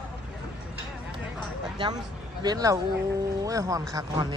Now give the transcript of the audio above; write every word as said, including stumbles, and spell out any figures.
บัดย้ำเว้นแล้วโอ้ยฮ้อนคักฮ้อน